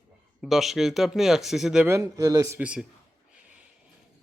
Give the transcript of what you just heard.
10 কেজিতে আপনি 1 সিসি দেবেন এলএসপিসি।